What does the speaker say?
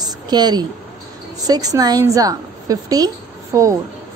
Carry. 6 9 za 54.